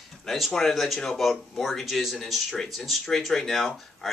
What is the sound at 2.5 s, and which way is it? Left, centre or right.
Speech, centre.